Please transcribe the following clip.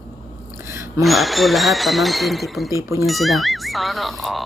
Mga apo lahat, pamangkin, tipon-tipon yan sila. Sana all.